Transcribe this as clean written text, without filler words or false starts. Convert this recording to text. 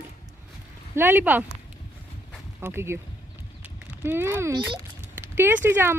Lollipop. Okay, give. Tasty jam.